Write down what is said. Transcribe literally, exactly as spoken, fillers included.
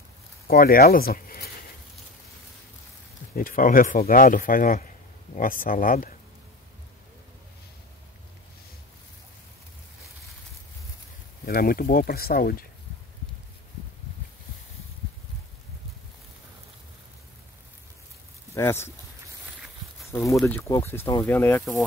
Colhe elas, ó. A gente faz um refogado, faz uma, uma salada. Ela é muito boa para a saúde. Essa, essas mudas de coco que vocês estão vendo aí é que eu vou